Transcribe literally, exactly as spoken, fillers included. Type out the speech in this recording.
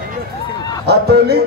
अतोली।